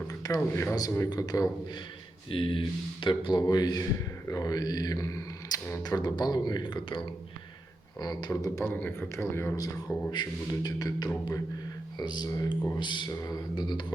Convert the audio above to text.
Котел, і газовий котел, і тепловий, і твердопаливний котел. Твердопаливний котел я розраховував, що будуть іти труби з якогось додаткового.